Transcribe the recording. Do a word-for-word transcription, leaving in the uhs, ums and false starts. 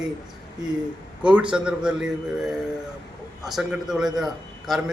ಈ ಕೋವಿಡ್ ಸಂದರ್ಭದಲ್ಲಿ ಆ, ಅಸಂಘಟಿತ ವಲಯದ ಕಾರ್ಮಿಕ.